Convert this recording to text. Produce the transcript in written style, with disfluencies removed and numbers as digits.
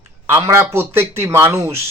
আমরা প্রত্যেকটি মানুষ।